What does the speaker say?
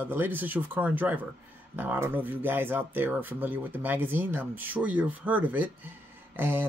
The latest issue of Car and Driver. Now, I don't know if you guys out there are familiar with the magazine. I'm sure you've heard of it. And